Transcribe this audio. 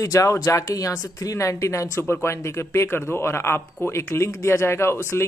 जाओ, जाके यहाँ से 399 सुपर कॉइन देके पे कर दो और आपको एक लिंक दिया जाएगा। उस लिंक